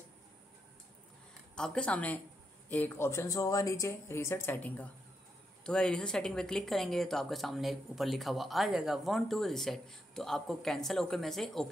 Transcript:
आपके सामने एक ऑप्शन होगा नीचे रीसेट सेटिंग का। तो रीसेट सेटिंग पे क्लिक करेंगे तो आपके सामने ऊपर लिखा हुआ आ जाएगा want to reset. तो आपको कैंसिल ओके में से ओके।